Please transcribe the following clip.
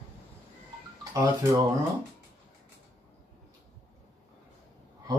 આ છે અર્ણ.